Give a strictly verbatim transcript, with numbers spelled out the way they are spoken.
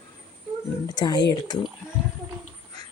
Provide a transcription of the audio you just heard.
അതുകൊണ്ട് ചായ എടുത്തു.